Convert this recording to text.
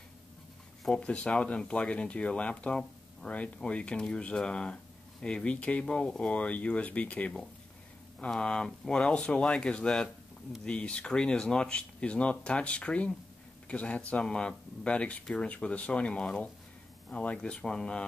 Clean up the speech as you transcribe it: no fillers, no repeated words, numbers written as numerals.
Pop this out and plug it into your laptop, right? Or you can use a AV cable or USB cable. What I also like is that the screen is not touch screen, because I had some bad experience with the Sony model. I like this one.